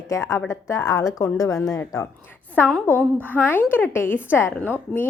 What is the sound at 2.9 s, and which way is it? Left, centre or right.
A woman's voice, left.